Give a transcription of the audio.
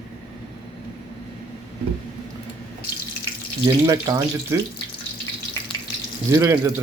எண்ணெய் காஞ்சிட்டு ஜீரகம் சேர்த்துருக்கேன்.